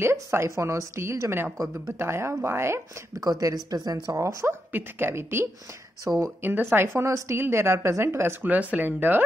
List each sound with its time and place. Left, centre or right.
0.0 s speech: right
3.2 s speech: right
4.7 s speech: right
7.1 s speech: right
8.5 s speech: right